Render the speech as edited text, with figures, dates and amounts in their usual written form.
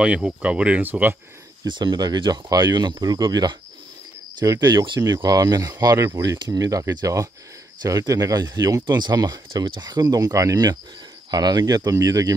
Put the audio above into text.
방에 훅 가버리는 수가 있습니다. 그죠? 과유는 불급이라 절대 욕심이 과하면 화를 불일으킵니다. 그죠? 절대 내가 용돈 삼아 저 작은 돈가 아니면 안 하는 게 또 미덕입니다.